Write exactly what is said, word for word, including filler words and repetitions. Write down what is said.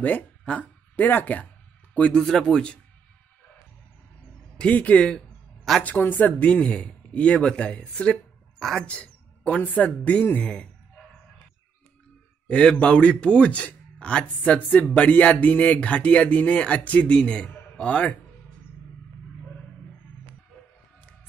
बे? हाँ तेरा क्या, कोई दूसरा पूछ। ठीक है, आज कौन सा दिन है ये बताए, सिर्फ आज कौन सा दिन है? ए बावड़ी पूछ, आज सबसे बढ़िया दिन है, घटिया दिन है, अच्छी दिन है। और?